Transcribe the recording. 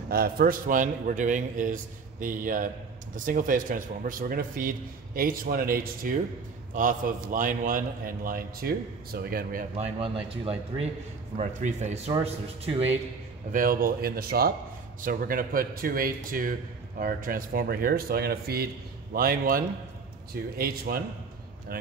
First one we're doing is the single phase transformer. So we're going to feed H1 and H2 off of line 1 and line 2. So again, we have line 1, line 2, line 3 from our three-phase source. There's 2.8 available in the shop. So we're going to put 2.8 to our transformer here. So I'm going to feed line 1 to H1, and I'm